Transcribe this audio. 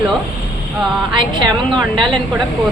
ఆయన క్షేమంగా ఉండాలని కూడా.